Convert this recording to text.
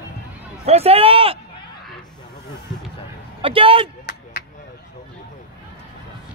First header! Again!